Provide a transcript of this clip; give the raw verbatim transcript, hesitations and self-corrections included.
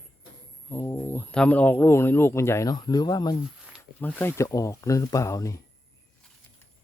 โอ้ถ้ามันออกลูกนี่ลูกมันใหญ่เนาะหรือว่ามัน มันใกล้จะออกเลยหรือเปล่านี่